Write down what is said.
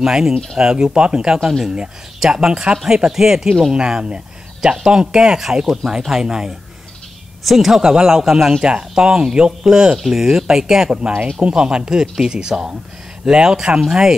หมาย1 UPOV 1991เนี่ยจะบังคับให้ประเทศที่ลงนามเนี่ยจะต้องแก้ไขกฎหมายภายใน ซึ่งเท่ากับว่าเรากำลังจะต้องยกเลิกหรือไปแก้กฎหมายคุ้มครองพันธุ์พืชปี 42 แล้วทำให้